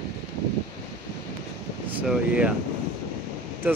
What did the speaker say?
So yeah.